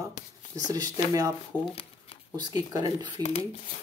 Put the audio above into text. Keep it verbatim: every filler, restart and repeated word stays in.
जिस रिश्ते में आप हो उसकी करंट फीलिंग।